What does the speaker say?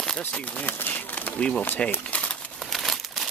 Dusty wrench we will take.